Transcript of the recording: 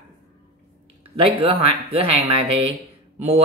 Đến cửa hàng này thì mua.